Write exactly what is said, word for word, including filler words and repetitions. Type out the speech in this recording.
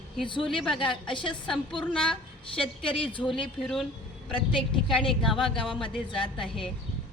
ही झोली बघा, असे संपूर्ण शेतकरी झोली फिरून प्रत्येक ठिकाणी गावागावामध्ये जात आहे.